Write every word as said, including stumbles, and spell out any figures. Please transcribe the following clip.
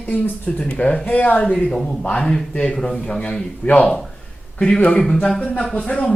Things to do니까요. 해야 할 일이 너무 많을 때 그런 경향이 있고요. 그리고 여기 문장 끝났고 새로운